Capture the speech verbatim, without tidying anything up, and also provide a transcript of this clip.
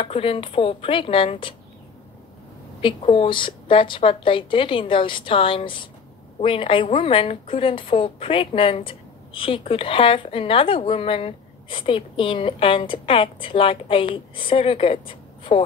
Couldn't fall pregnant, because that's what they did in those times. When a woman couldn't fall pregnant, she could have another woman step in and act like a surrogate for.